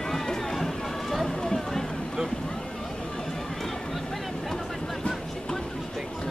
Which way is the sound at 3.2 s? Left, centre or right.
Centre.